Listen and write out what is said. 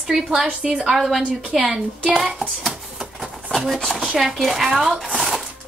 Mystery plush, these are the ones you can get. So let's check it out.